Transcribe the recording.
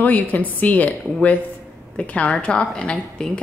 You can see it with the countertop, and I think